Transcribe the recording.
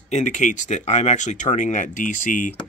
Indicates that I'm actually turning that DC.